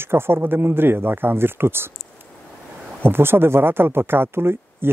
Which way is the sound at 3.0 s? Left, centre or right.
Right.